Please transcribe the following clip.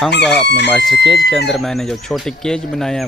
आऊँगा अपने master cage के अंदर। मैंने जो छोटी केज बनाया है।